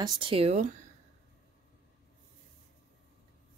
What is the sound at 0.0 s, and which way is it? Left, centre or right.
Speech, right.